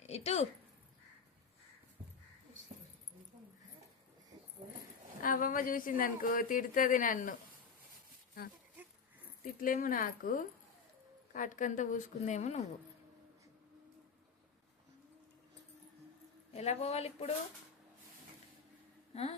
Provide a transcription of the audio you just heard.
ఇటు అమ్మమ్మ చూసింది అనుకో తిడుతుంది నన్ను. తిట్లేమో నాకు, కాటుకంతా పూసుకుందేమో నువ్వు. ఎలా పోవాలి ఇప్పుడు?